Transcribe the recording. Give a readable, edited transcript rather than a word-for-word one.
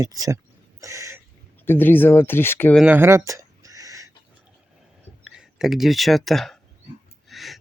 Підрізала трішки виноград. Так, дівчата.